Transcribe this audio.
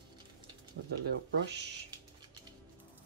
With a little brush.